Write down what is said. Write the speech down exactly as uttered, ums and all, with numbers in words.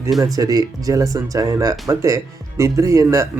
ದಿನಚರಿ, ಜಲಸಂಚಯನ ಮತ್ತು ನಿದ್ರೆಯನ್ನು.